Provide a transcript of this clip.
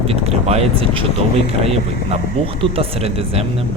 Відкривається чудовий краєвид на бухту та Середземне море.